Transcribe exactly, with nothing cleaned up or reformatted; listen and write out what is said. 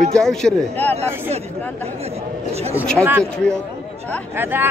بتاع وشري؟ لا لا. بشحال تتبيع؟ هذا.